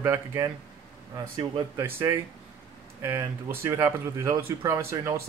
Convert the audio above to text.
Back again, see what they say, and we'll see what happens with these other two promissory notes.